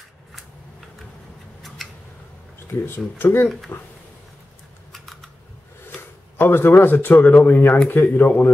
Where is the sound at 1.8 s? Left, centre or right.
Centre.